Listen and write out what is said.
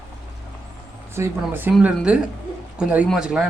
So இப்போ நம்ம சிம்லேருந்து கொஞ்சம் அதிகமாக வச்சுக்கலாம்.